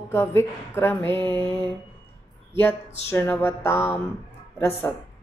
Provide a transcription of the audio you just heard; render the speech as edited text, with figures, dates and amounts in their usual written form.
लोकविक्रमे। यत् शृण्वतां।